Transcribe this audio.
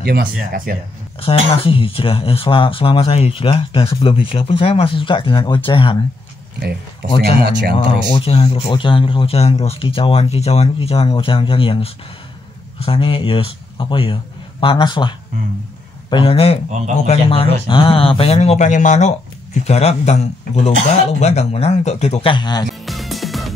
Ya Mas, kasihan. Saya masih hijrah, selama saya hijrah dan sebelum hijrah pun saya masih suka dengan ocehan. Postinganmu ocehan terus. Ocehan terus, ocehan terus, ocehan terus, kicauan, kicauan, kicauan, ocehan, ocehan yang kesannya ya apa ya, panas lah. Pengennya ngopeni manuk, pengennya ngopeni manuk digarap ndang lomba, lomba ndang menang kok duit akeh.